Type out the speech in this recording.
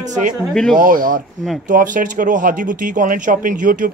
से। वाह यार, तो आप सर्च करो Hadi boutique online shopping YouTube.